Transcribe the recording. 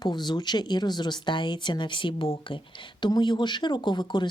Повзуче і розростається на всі боки, тому його широко використовують.